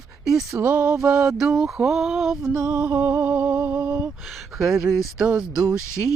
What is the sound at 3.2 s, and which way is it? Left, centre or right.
Music, right.